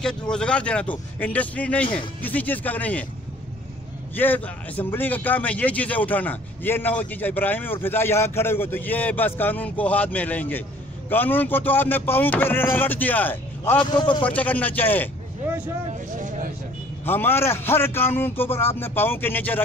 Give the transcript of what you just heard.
के रोजगार देना, तो इंडस्ट्री नहीं है, किसी चीज़ का नहीं है। ये असेंबली का काम है ये चीज़ें उठाना। ये ना हो कि इब्राहिमी और फिदा यहाँ खड़े हुए तो ये बस कानून को हाथ में लेंगे। कानून को तो आपने पाँव पर रगड़ दिया है, आपको ऊपर पर्चा करना चाहिए। हमारे हर कानून को ऊपर आपने पाँव के नीचे।